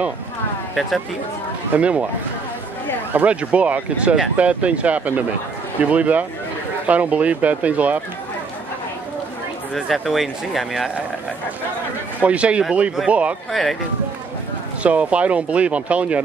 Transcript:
Don't? That's up to you. And then what? I've read your book. It says bad things happen to me. Do you believe that? If I don't believe, bad things will happen? You just have to wait and see. I mean, Well, you say you believe the book. Right, I do. So if I don't believe, I'm telling you I